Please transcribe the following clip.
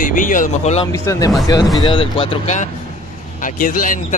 Divillo, a lo mejor lo han visto en demasiados videos del 4K. Aquí es la entrada.